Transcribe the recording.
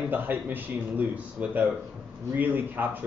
The hype machine loose without really capturing.